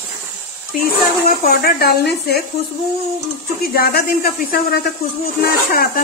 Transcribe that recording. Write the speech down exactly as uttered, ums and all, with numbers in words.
पीसा हुआ पाउडर डालने से खुशबू, चूंकि ज्यादा दिन का पीसा हुआ रहता है खुशबू उतना अच्छा आता।